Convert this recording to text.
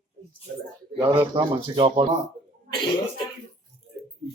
జాగ్రత్త, మంచి కాపాడు.